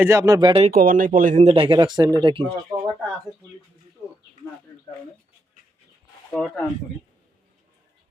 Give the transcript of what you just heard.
এই যে আপনার ব্যাটারি কভার নাই, পলিথিন দিয়ে ঢেকে রাখছেন, এটা কি? কভারটা আছে, খুলি খুলছি তো নাটের কারণে কভারটা আনতরি।